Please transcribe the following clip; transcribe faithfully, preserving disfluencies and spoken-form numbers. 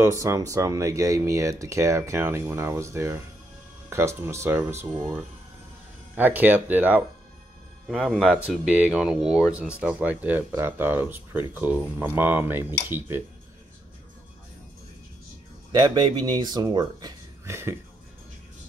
Some something they gave me at DeKalb County when I was there. Customer Service Award. I kept it. I, I'm not too big on awards and stuff like that, but I thought it was pretty cool. My mom made me keep it. That baby needs some work.